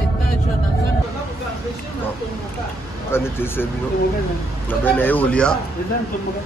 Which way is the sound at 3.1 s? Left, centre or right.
Centre.